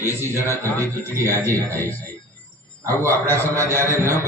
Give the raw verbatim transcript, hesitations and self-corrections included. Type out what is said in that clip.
એસી જણા કઢી ખીચડી આજે ખાય છે. આવું આપણા સમાજ જ્યારે ન.